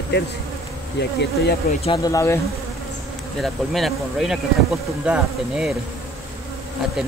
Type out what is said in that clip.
Meterse. Y aquí estoy aprovechando la abeja de la colmena con reina que está acostumbrada a tener.